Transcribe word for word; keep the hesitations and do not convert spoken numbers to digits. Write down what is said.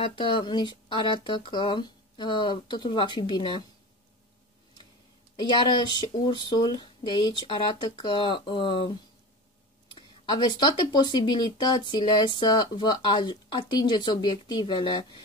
Arată, arată că uh, totul va fi bine. Iarăși ursul de aici arată că uh, aveți toate posibilitățile să vă atingeți obiectivele.